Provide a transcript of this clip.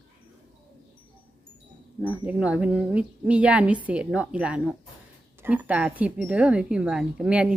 เนาะเด็กหน่อยเพิ่นมีญาณวิเศษเนาะอีหลานเนาะ มีตาทิพย์อยู่เด้อแม่พิมพ์ว่านี่ก็แม่นอี